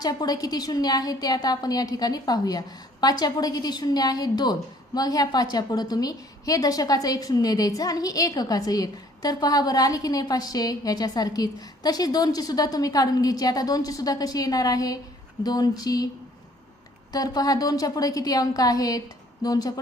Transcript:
पाचच्या पुढे किती शून्य आहे ते आता आपण या ठिकाणी पाहूया. पाचच्या पुढे किती शून्य आहे? दोन. मग ह्या पाचच्या पुढे तुम्ही हे दशकाचं एक शून्य द्यायचं आणि ही एककाचं एक. तर पहा बरं, आली की नाही 500 ह्याच्यासारखीच? तशीच दोनची सुद्धा तुम्ही काढून घ्यायची. आता दोनची सुद्धा कशी येणार आहे? दोनची, तर पहा, दोनच्या पुढे किती अंक आहेत? दोनच्या पुढे.